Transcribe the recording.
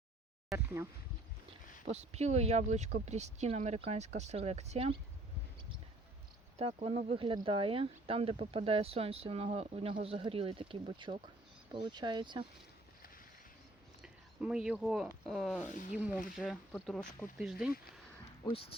Серпня. Поспіло яблучко Прістін, американська селекція. Так воно виглядає. Там, де попадає сонце, у нього загорілий такий бочок, виходить. Ми його їмо вже потрошку тиждень. Ось.